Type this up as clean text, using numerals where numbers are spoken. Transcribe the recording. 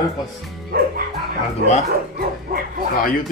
Roupas para doar. Só Ailton.